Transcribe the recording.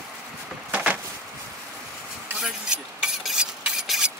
Подождите.